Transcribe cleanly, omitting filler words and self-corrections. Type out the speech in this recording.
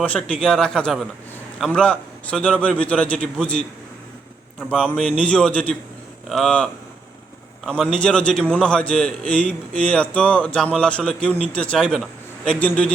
ভাষা টিকিয়ে রাখা যাবে না। আমরা সৌদি আরবের ভিতরে যেটি বুঝি বা আমি নিজেও যেটি আমার নিজেরও যেটি মনে হয় যে এই এই এত ঝামেলা আসলে কেউ নিতে চাইবে না। একদিন দুই দিন।